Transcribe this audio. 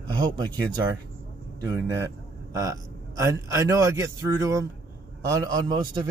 I hope my kids are doing that. I know I get through to them on most of